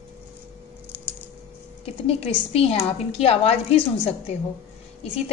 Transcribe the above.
कितने क्रिस्पी हैं, आप इनकी आवाज़ भी सुन सकते हो। इसी।